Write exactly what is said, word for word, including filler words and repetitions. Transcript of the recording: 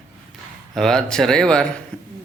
હવે આજ છે રવિવાર.